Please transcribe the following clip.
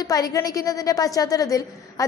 പരിഗണിക്കുന്നതിന്റെ പശ്ചാത്തലത്തിൽ.